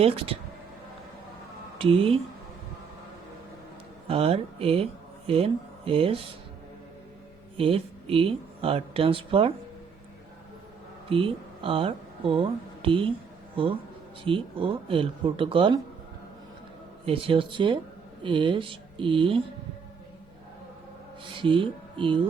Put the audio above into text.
Next, TRANSFER transfer, PROTOCOL protocol, S হচ্ছে SECU।